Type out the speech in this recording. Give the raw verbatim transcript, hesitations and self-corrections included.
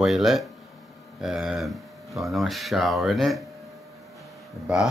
Toilet. Um, got a nice shower in it. A bath.